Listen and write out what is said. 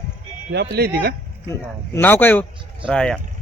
हे आपल्या इथे का? नाव काय हो? राया.